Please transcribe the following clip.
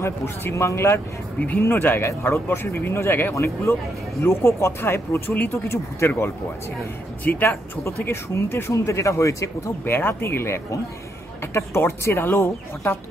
হয় পশ্চিমবাংলার বিভিন্ন জায়গায়, ভারতবর্ষের বিভিন্ন জায়গায় অনেকগুলো লোককথায় প্রচলিত কিছু ভূতের গল্প আছে, যেটা ছোট থেকে শুনতে শুনতে যেটা হয়েছে, কোথাও বেড়াতে গেলে এখন একটা টর্চের আলো হঠাৎ।